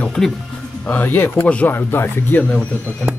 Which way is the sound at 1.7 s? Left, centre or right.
Left.